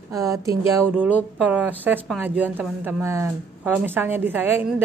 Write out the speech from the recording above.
Tinjau dulu proses pengajuan teman-teman. Kalau misalnya di saya ini.